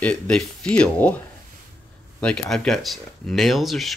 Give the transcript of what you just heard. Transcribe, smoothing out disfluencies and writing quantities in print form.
They feel like I've got nails or